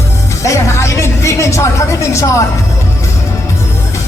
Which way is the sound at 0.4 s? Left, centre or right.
Left.